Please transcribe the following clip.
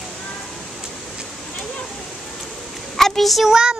Apishiwa.